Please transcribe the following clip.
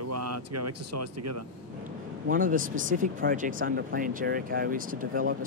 To go exercise together. One of the specific projects under Plan Jericho is to develop a